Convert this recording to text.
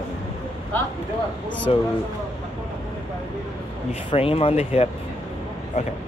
So you frame on the hip. Okay.